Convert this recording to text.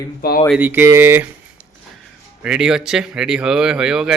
রিম্পাও এদিকে রেডি হচ্ছে, রেডি হয়েও গেছে।